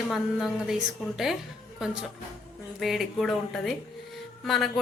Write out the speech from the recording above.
మందంగా తీసుకుంటే కొంచెం వేడికి కూడా ఉంటుంది మనకు.